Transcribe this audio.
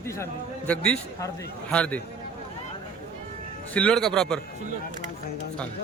जगदीश हार्दे. सिल्लोड का प्रॉपर? चालेल.